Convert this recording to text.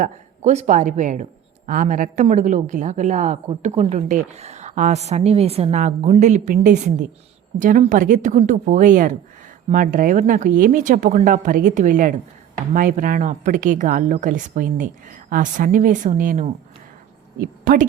కోసి పారిపోయాడు. ఆమె రక్తమడుగులో గిలగిలా కొట్టుకుంటుంటే ఆ సన్నివేశం నా గుండెలు పిండేసింది. జనం పరిగెత్తుకుంటూ పోగయ్యారు. మా డ్రైవర్ నాకు ఏమీ చెప్పకుండా పరిగెత్తి వెళ్ళాడు. అమ్మాయి ప్రాణం అప్పటికే గాల్లో కలిసిపోయింది. ఆ సన్నివేశం నేను ఇప్పటికీ.